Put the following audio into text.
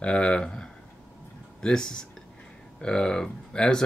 As